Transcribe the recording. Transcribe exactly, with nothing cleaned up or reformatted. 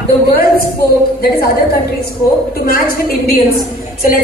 The world's folk, that is other countries' folk, to match with Indians. So let's.